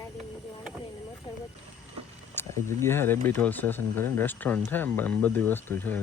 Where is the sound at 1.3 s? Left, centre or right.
Centre.